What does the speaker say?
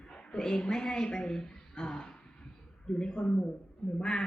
ตัวเองไม่ให้ไป อยู่ในคนหมู่มาก